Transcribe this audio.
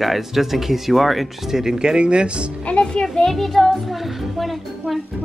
Guys, just in case you are interested in getting this. And if your baby dolls want.